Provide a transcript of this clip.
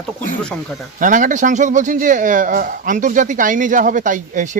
এত ক্ষুদ্র সংখ্যাটা। রানাঘাটের সাংসদ বলছেন যে আন্তর্জাতিক আইনে যা হবে তাই।